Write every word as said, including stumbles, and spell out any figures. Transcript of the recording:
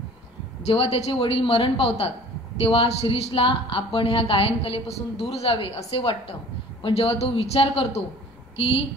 जेव्हा त्याचे वडील मरण पावतात तेव्हा शिरीषला आपण ह्या गायनकलेपासून दूर जावे असे वाटतं, पण जेव्हा तो विचार करतो की.